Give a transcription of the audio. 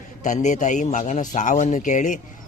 ತಂದೆ ತಾಯಿ ಮಗನ ಸಾವನ್ನು ಕೇಳಿ.